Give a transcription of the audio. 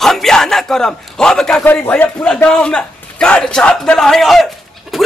हम ब्याह ना करम। अब का करी भैया, पूरा गांव में कार्ड छाप देला है और।